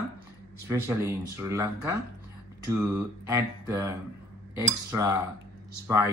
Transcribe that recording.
Especially in Sri Lanka, to add the extra spice.